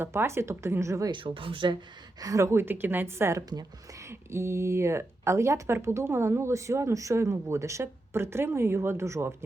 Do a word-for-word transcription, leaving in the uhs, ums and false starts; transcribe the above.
Запасі, тобто він вже вийшов, бо вже, рахуйте, кінець серпня. І... Але я тепер подумала, ну лосьйон, ну що йому буде? Ще притримую його до жовтня.